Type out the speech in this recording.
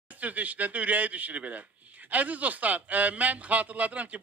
Söz eşidəndə ürəyi düşür belə. Əziz dostlar, mən xatırladıram ki,